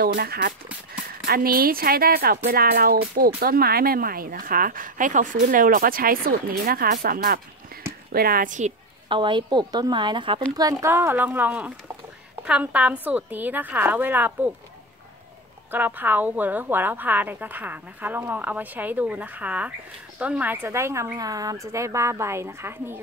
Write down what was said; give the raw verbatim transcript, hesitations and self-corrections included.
นะคะ อันนี้ใช้ได้กับเวลาเราปลูกต้นไม้ใหม่ ๆนะคะ ให้เขาฟื้นเร็วเราก็ใช้สูตรนี้นะคะสำหรับ เวลาฉีดเอาไว้ปลูกต้นไม้นะคะ เพื่อนๆก็ลองลอง ทำตามสูตรนี้นะคะ เวลาปลูก กระเพราหัวหัวละพาในกระถางนะคะ ลองลองเอามาใช้ดูนะคะ ต้นไม้จะได้งามๆจะได้บ้าใบนะคะนี่